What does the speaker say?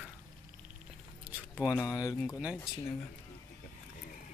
Sotbonga nanga ringko nai chinaga.